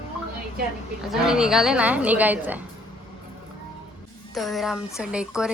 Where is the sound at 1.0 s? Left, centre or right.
Centre.